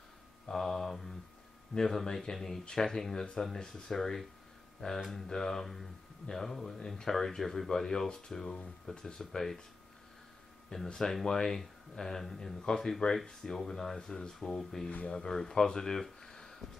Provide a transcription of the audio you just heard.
Never make any chatting that's unnecessary, and encourage everybody else to participate in the same way. And in the coffee breaks, the organizers will be very positive.